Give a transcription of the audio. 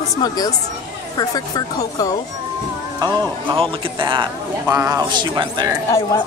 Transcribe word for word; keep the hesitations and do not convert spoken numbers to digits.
This mug is perfect for cocoa. Oh, oh, look at that. Wow, she went there. I went.